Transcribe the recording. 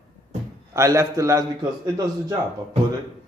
I left the last because it does the job. I put it.